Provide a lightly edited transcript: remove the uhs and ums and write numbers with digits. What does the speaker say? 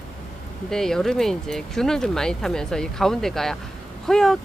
근데 여름에 이제 균을 좀 많이 타면서 이 가운데가 허옇게.